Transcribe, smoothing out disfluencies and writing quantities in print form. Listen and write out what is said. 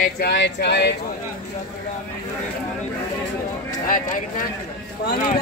چائے، چائے۔ چائے کتنا ہے؟